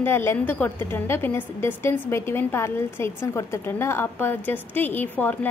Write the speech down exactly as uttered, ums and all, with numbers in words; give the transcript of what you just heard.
Length കൊടുത്തിട്ടുണ്ട്, പിന്നെ distance between parallel സൈഡ്സും കൊടുത്തിട്ടുണ്ട്. അപ്പോൾ ജസ്റ്റ് ഈ ഫോർമുല.